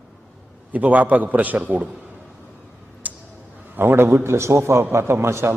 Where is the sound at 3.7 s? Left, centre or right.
Right.